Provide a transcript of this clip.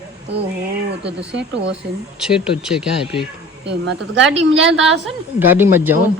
ઓહો, તો તો સેટો હશે ને. છેટો જ છે ક્યાંય પી. એમાં તો ગાડીમાં જતા હશે ને? ગાડીમાં જ જાઉં.